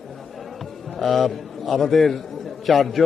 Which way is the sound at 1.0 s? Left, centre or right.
Centre.